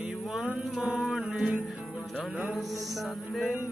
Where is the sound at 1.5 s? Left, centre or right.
Centre.